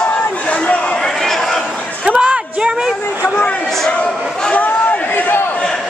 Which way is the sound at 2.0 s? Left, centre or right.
Centre.